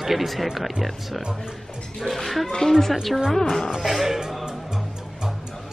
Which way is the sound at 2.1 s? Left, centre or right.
Centre.